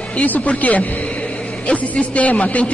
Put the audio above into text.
Isso porque esse sistema tem